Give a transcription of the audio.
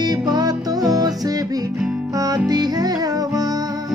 बातों से भी आती है आवाज़।